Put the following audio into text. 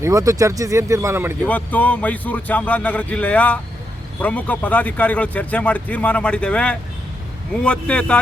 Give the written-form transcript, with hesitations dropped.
ಇವತ್ತು ಚರ್ಚಿಸಿ ಏನು ತೀರ್ಮಾನ ಮಾಡಿದ್ದೀವಿ? ಇವತ್ತು ಮೈಸೂರು ಚಾಮರಾಜನಗರ ಜಿಲ್ಲೆಯ ಪ್ರಮುಖ ಪದಾಧಿಕಾರಿಗಳು ಚರ್ಚೆ ಮಾಡಿ ತೀರ್ಮಾನ ಮಾಡಿದ್ದೇವೆ. 30ನೇ.